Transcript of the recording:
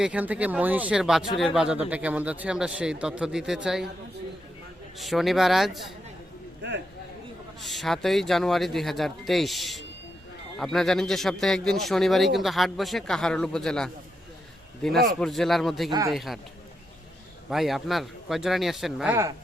এখান থেকে মহিষের বাছুরের বাজার দরটা কেমন যাচ্ছে আমরা সেই তথ্য দিতে চাই। শনিবার আজ 7ই জানুয়ারি 2023। আপনারা জানেন যে সপ্তাহে একদিন শনিবারই কিন্তু হাট বসে কাহারোল উপজেলা, দিনাজপুর জেলার মধ্যে কিন্তু এই হাট। ভাই আপনার কয় জোড়া নিয়ে আসছেন ভাই?